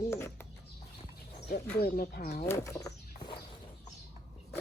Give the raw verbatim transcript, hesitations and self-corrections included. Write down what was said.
ด้วยมะพร้าว